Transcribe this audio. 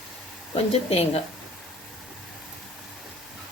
கொஞ்சம் தேங்காய்.